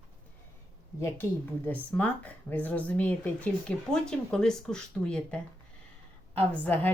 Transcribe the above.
Який буде смак, ви зрозумієте тільки потім, коли скуштуєте. А взагалі.